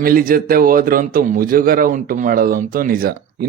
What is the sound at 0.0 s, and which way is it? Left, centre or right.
A man's voice, right.